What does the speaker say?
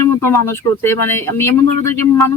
মতো মানুষ করতে, মানে আমি এমন ভাবে ওদেরকে মানুষ।